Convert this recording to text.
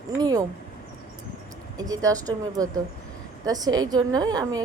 নিয়ম এই জিতাষ্টমী ব্রত। তা সেই জন্যই আমি।